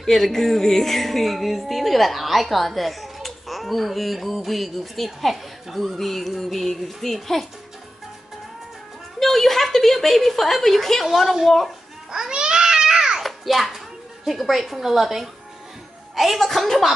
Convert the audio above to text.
You're the gooby, gooby, Goobstein. Look at that eye contact. Gooby, gooby, Goobstein. Hey. Gooby, gooby, Goobstein. Hey. No, you have to be a baby forever. You can't want to walk. Yeah. Take a break from the loving. Ava, come to my